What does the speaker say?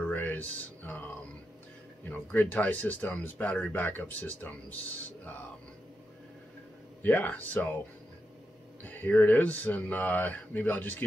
Arrays, you know, grid tie systems, battery backup systems. Yeah, so here it is, and maybe I'll just give